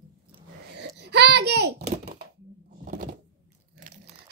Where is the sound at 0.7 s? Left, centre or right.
Right.